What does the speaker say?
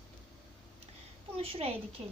Bunu şuraya dikelim.